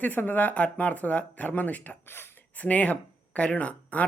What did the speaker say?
സത്യസന്ധത, ആത്മാർത്ഥത, ധർമ്മനിഷ്ഠ, സ്നേഹം, കരുണ.